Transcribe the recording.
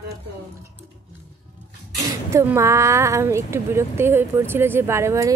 তো মা একটু বিরক্তি হয়ে পড়ছিল যে বারে বারে।